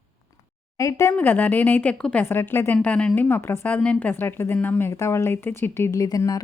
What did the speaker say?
Night time కదా, నేనైతే ఎక్కువ పెసరట్లే తింటానండి. మా ప్రసాద్ నేను పెసరట్లు తిన్నాం, మిగతా వాళ్ళు అయితే చిట్టి ఇడ్లీ తిన్నారు.